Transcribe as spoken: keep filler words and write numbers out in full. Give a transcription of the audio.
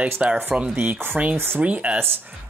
That are from the Crane three S.